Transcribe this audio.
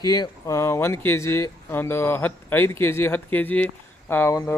1 KG, ಒಂದು 5 KG, 10 KG ಒಂದು.